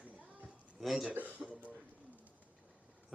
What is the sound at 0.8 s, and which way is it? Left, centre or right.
Speech, centre.